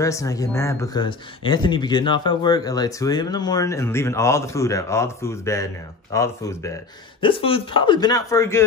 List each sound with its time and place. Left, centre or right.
0.0 s speech: centre